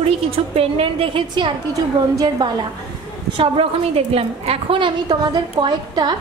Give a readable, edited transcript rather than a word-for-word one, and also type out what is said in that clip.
কিছু পেন্ডেন্ট দেখেছি আর কিছু ব্রোঞ্জের বালা, সব রকমই দেখলাম। এখন আমি তোমাদের কয়েকটা